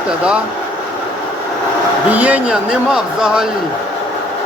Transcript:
Да? Бієння нема взагалі.